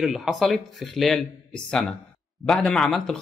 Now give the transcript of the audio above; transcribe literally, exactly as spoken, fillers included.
اللي حصلت في خلال السنة. بعد ما عملت.